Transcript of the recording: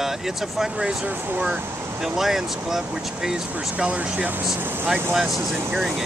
It's a fundraiser for the Lions Club, which pays for scholarships, eyeglasses, and hearing aids.